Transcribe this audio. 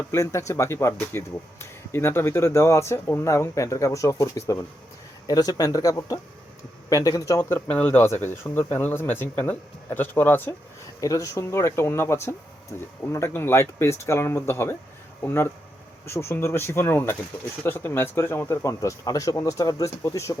Plane থাকছে, বাকি part দেখিয়ে দেবো। ইনারটার ভিতরে দেওয়া আছে, ওড়না এবং প্যান্টের কাপড় সহ 4 পিস পাবেন। এটা হচ্ছে প্যান্টের কাপড়টা। প্যান্টে কিন্তু চমৎকার প্যানেল দেওয়া আছে, একটা সুন্দর প্যানেল আছে, matching panel attach করা আছে। এটা হচ্ছে সুন্দর একটা ওড়না পাচ্ছেন, এই যে ওড়নাটা একদম লাইট পেস্ট কালারের মধ্যে হবে। ওড়নার খুব সুন্দর করে শিফনের ওড়না কিন্তু এই সুতার সাথে ম্যাচ করে চমৎকার কন্ট্রাস্ট। 2850 টাকার ড্রেস 2500।